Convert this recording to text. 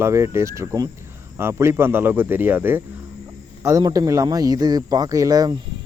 நல்லாவே டேஸ்ட் இருக்கும். புளிப்பு அந்த அளவுக்கு தெரியாது. அது மட்டும் இல்லாமல் இது பார்க்கையில்.